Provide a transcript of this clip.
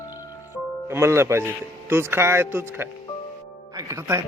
मला नाही पाहिजे ते. तूच खाय, तूच खाय. काय करताय?